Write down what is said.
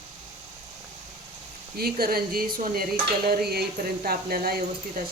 ही करंजी सोनेरी कलर येईपर्यंत आपल्याला व्यवस्थित अशी.